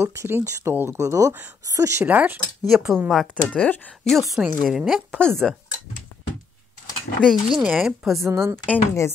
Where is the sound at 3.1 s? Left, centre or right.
Centre.